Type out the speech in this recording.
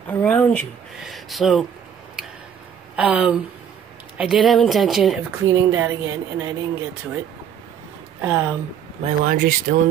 around you. So, I did have intention of cleaning that again, and I didn't get to it. My laundry's still in